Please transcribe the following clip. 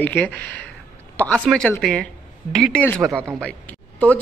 है। पास में चलते हैं, डिटेल्स बताता हूँ बाइक की। तो।